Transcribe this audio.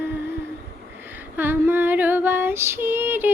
আমার বাঁশির।